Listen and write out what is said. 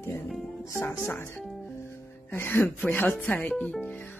点傻傻的，不要在意。